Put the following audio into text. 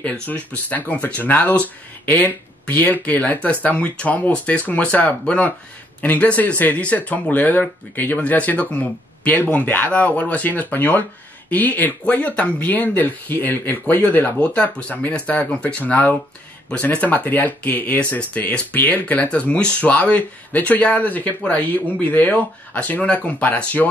El swoosh pues están confeccionados en piel, que la neta está muy tumble. Usted es como esa, bueno, en inglés se dice tumble leather, que yo vendría siendo como piel bondeada o algo así en español. Y el cuello también el cuello de la bota pues también está confeccionado pues en este material que es piel, que la neta es muy suave. De hecho, ya les dejé por ahí un video haciendo una comparación.